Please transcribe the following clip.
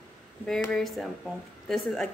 Very, very simple. This is,